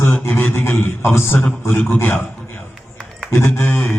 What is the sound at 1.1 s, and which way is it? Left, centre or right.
Speech, left.